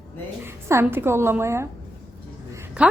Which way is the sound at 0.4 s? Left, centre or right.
Centre.